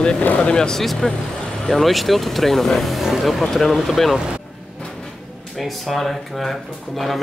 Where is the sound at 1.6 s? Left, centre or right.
Centre.